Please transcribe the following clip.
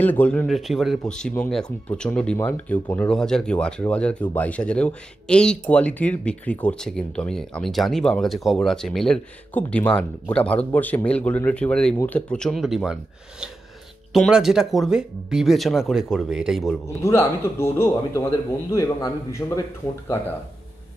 Golden রেট্রিভারের পশ্চিমবঙ্গে এখন প্রচণ্ড ডিমান্ড, কেউ 15,000, কেউ 18,000, কেউ 22,000-এও এই কোয়ালিটির বিক্রি করছে। কিন্তু আমি জানি বা আমার কাছে খবর আছে, মেলের খুব ডিমান্ড গোটা ভারতবর্ষে। মেল গোল্ডেন রেট্রিভারের এই মুহূর্তে প্রচণ্ড ডিমান্ড। তোমরা যেটা করবে বিবেচনা করে করবে, এটাই বলবো। বন্ধুরা, আমি তো ডোডো, আমি তোমাদের বন্ধু এবং আমি ভীষণভাবে ঠোঁট কাটা।